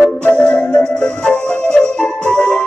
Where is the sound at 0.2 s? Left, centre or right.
Left.